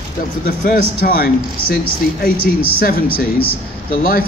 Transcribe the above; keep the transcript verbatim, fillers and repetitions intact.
That for the first time since the eighteen seventies, the life